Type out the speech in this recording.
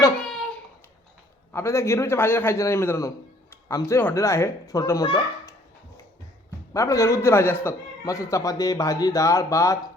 आपल्या त्या गिरवीच्या भाज्या खायच्या नाही मित्रांनो. आमचंही हॉटेल आहे छोटं मोठं, पण आपल्या घरगुती भाज्या असतात मस्त, चपाती, भाजी, डाळ, भात.